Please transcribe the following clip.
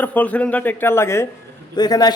Four cylinder tractor লাগে, তো এখানে।